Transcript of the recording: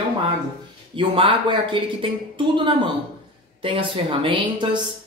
É o mago. E o mago é aquele que tem tudo na mão. Tem as ferramentas,